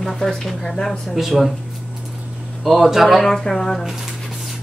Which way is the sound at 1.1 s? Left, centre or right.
Centre.